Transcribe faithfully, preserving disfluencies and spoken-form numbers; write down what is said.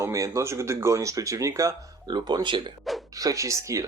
Umiejętność, gdy gonisz przeciwnika lub on ciebie. Trzeci skill.